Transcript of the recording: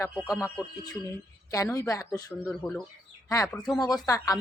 পোকামাকড় কিছু নেই, কেনই বা এত সুন্দর হলো। হ্যাঁ, প্রথম অবস্থায় আমি।